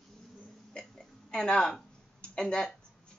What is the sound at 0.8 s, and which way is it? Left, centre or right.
Hiccup, centre.